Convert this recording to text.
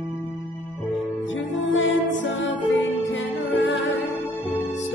Through the lens of ink and rye.